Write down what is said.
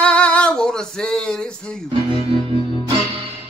I want to say this to you.